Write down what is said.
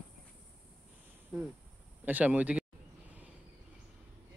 আচ্ছা, আমি ওইদিকে।